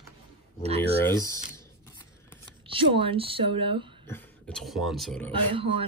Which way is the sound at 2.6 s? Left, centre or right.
Right.